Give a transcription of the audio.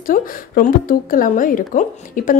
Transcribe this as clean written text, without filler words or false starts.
ரொம்ப தூக்கலாமல் இருக்கும். இப்போ.